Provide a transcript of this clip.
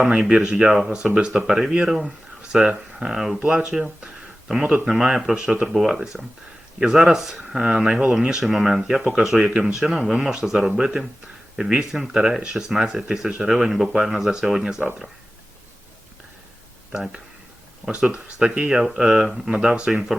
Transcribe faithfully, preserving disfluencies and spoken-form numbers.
Даної біржі я особисто перевірив, все е, виплачує, тому тут немає про що турбуватися. І зараз е, найголовніший момент: я покажу, яким чином ви можете заробити вісім-шістнадцять тисяч гривень буквально за сьогодні-завтра. Так, ось тут в статті я е, надав всю інформацію.